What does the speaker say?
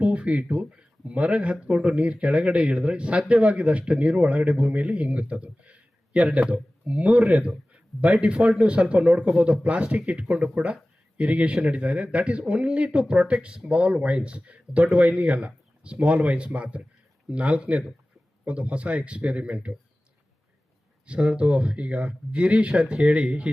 2 feet ಮರಗೆ ಹತ್ಕೊಂಡು ನೀರು ಕೆಳಗಡೆ ಇಳಿದ್ರೆ ಸಾಧ್ಯವಾಗಿದಷ್ಟು ನೀರು ಒಳಗಡೆ ಭೂಮಿಯಲ್ಲಿ ಹಿಂಗುತ್ತದು. ಎರಡನೇದು. ಮೂರನೇದು, ಬೈ ಡಿಫಾಲ್ಟ್ ನೀವು ಸ್ವಲ್ಪ ನೋಡ್ಕೋಬೋದು, ಪ್ಲಾಸ್ಟಿಕ್ ಇಟ್ಕೊಂಡು ಕೂಡ ಇರಿಗೇಷನ್ ನಡೀತಾ ಇದೆ. That is only to protect small vines. ದೊಡ್ಡ ವೈನಿಗಲ್ಲ, ಸ್ಮಾಲ್ ವೈನ್ಸ್ ಮಾತ್ರ. ನಾಲ್ಕನೇದು ಒಂದು ಹೊಸ ಎಕ್ಸ್ಪೆರಿಮೆಂಟು ಸರ್ದು. ಈಗ ಗಿರೀಶ್ ಅಂತ ಹೇಳಿ.